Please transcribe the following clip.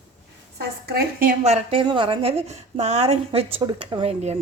Subscribe ചെയ്യാൻ വരട്ടെ എന്ന് പറഞ്ഞത് നാരങ്ങ വെച്ച് കൊടുക്കാൻ വേണ്ടിയാണ്.